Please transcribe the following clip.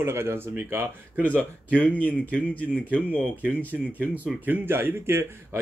올라가지 않습니까? 그래서 경인, 경진, 경오, 경신, 경술, 경자 이렇게.